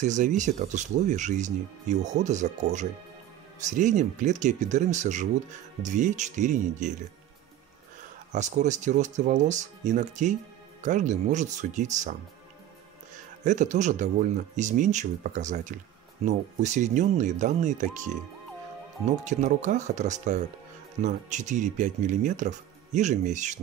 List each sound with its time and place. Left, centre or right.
0.0 s speech: right
8.3 s speech: right
13.4 s speech: right
19.2 s speech: right